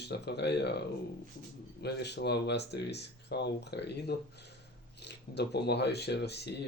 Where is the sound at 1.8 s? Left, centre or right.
Left.